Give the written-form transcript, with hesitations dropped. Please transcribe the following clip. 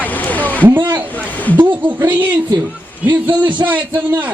Дух українців, він залишається в нас.